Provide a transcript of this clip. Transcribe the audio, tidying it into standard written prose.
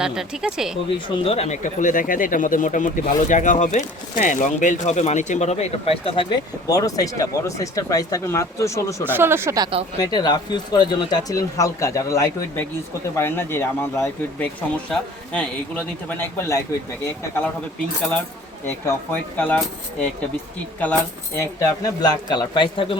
ঠিক আছে, খুবই সুন্দর। আমি একটা খুলে দেখা দিই, এটার মধ্যে মোটামুটি ভালো জায়গা হবে। হ্যাঁ, লং বেল্ট হবে, মানি চেম্বার হবে। এটা প্রাইসটা থাকবে বড় সাইজটার প্রাইস থাকবে মাত্র 1600 টাকা। 1600 টাকা, ওকে। এটা রাফ ইউজ করার জন্য চাচ্ছিলেন হালকা, যারা light weight bag use করতে পারেন না, যে আমার light weight bag সমস্যা, হ্যাঁ, এইগুলো নিতে পারেন একবার light weight bag. একটা কালার হবে পিঙ্ক কালার, একটা off white colour, একটা বিস্কিট কালার, একটা আপনার black colour. Price থাকবে।